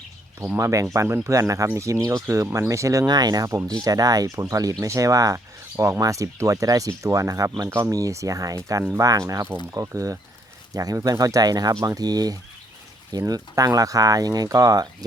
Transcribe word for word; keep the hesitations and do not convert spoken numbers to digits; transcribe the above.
ผมมาแบ่งปันเพื่อนๆนะครับ ในคลิปนี้ก็คือมันไม่ใช่เรื่องง่ายนะครับ ผมที่จะได้ผลผลิตไม่ใช่ว่าออกมา สิบ ตัวจะได้ สิบ ตัวนะครับ มันก็มีเสียหายกันบ้างนะครับ ผมก็คือ อยากให้เพื่อนๆเข้าใจนะครับ บางที เห็นตั้งราคายังไงก็